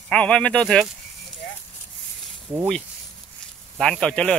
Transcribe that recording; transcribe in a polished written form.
เอ้า ว่าแม่นตัวเถิก อุ้ย ร้านเก่าเจริญ